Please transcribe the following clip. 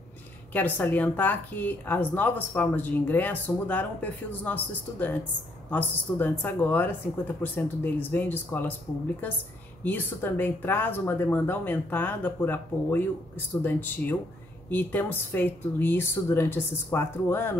Quero salientar que as novas formas de ingresso mudaram o perfil dos nossos estudantes. Nossos estudantes agora, 50% deles vêm de escolas públicas, e isso também traz uma demanda aumentada por apoio estudantil, e temos feito isso durante esses 4 anos.